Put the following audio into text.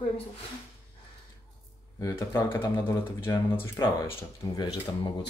Ta pralka tam na dole to widziałem, ona coś prała jeszcze. Ty mówiłaś, że tam mogło